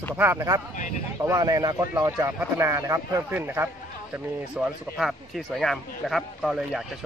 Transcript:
สุขภาพนะครับ เพราะว่าในอนาคตเราจะพัฒนานะครับเพิ่มขึ้นนะครับ จะมีสวนสุขภาพที่สวยงามนะครับ ก็เลยอยากจะชวน